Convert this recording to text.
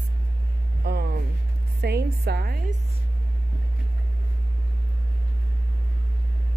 Same size.